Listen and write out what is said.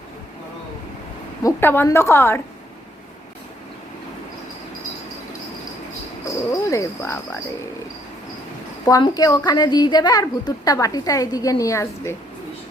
মুখটা বন্ধ কর। ওরে বাবা রে, পমকে ওখানে দিয়ে দেবে আর ভুতুরটা বাটিটা এদিকে নিয়ে আসবে।